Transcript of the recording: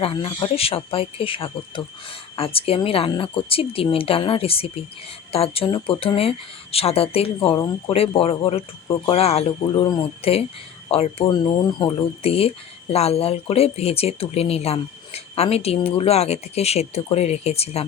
রান্নাঘরে সবাইকে স্বাগত। আজকে আমি রান্না করছি ডিমের ডালনা রেসিপি। তার জন্য প্রথমে সাদা তেল গরম করে বড় বড় টুকরো করা আলুগুলোর মধ্যে অল্প নুন হলুদ দিয়ে লাল লাল করে ভেজে তুলে নিলাম। আমি ডিমগুলো আগে থেকে সেদ্ধ করে রেখেছিলাম।